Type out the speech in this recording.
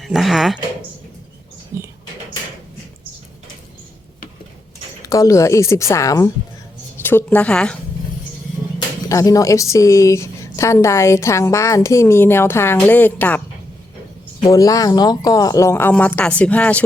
นะคะ ก็เหลืออีก 13 ชุดนะคะ พี่น้อง FC ท่านใดทางบ้านที่มีแนวทางเลขดับ บนล่างเนาะก็ลองเอามาตัด 15 ชุด